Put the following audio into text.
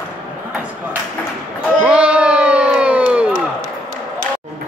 Nice cut. Whoa!